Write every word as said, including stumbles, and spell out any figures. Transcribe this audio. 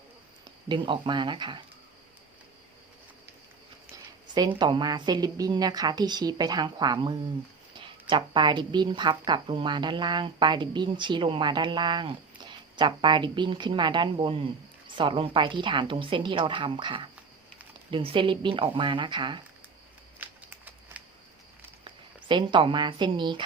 ดึงออกมานะคะ เส้นต่อมาเส้นริบบิ้นนะคะ ที่ชี้ไปทางขวามือ จับปลายริบบิ้นพับกลับลงมาด้านล่าง ปลายริบบิ้นชี้ลงมาด้านล่าง จับปลายริบบิ้นขึ้นมาด้านบน สอดลงไปที่ฐานตรงเส้นที่เราทำค่ะ ดึงเส้นริบบิ้นออกมานะคะ เส้นต่อมาเส้นนี้